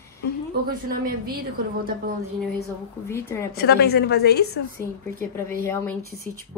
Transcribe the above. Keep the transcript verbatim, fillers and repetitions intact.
Uhum. Vou continuar minha vida, quando eu voltar pra Londrina eu resolvo com o Vitor, né? Você tá pensando em fazer isso? Sim, porque pra ver realmente se, tipo,